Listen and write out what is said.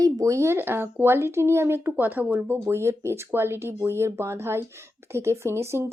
এই বইয়ের কোয়ালিটি নিয়ে আমি একটু কথা বলবো। বইয়ের পেজ কোয়ালিটি, বইয়ের বাঁধাই থেকে ফিনিশিং।